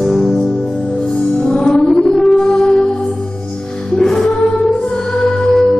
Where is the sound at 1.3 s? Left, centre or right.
Centre.